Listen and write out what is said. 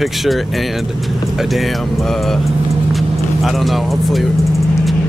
Picture and a damn, I don't know, hopefully.